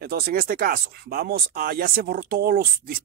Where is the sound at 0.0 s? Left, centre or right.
Right.